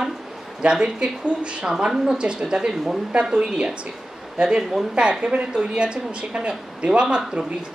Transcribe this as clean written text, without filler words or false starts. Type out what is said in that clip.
যাদেরকে খুব সামান্য চেষ্টা, যাদের মনটা তৈরি আছে, যাদের মনটা একেবারে তৈরি আছে এবং সেখানে দেওয়া মাত্র বীজ।